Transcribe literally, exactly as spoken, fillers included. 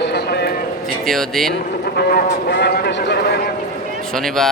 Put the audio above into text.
তৃতীয় দিন শনিবার।